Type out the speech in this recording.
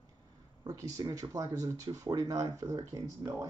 Rookie signature placards at 249 for the Hurricanes, Noah.